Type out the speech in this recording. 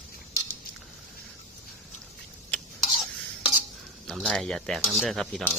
น้ำลายอย่าแตกน้ำเด้อครับพี่น้อง